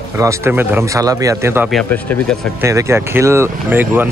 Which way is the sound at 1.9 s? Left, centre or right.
Centre.